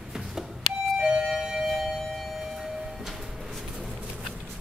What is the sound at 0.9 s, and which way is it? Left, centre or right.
Music, right.